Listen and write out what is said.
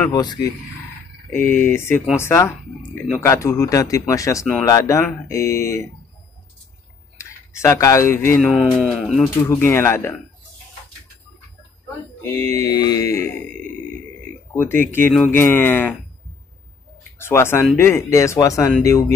Paske e se konsa, nou ka toujou tante pran chans nou ladan l, e sa ka rive nou toujou genyen ladan l. E kote ke nou genyen 62, dèyè 62 oubyen.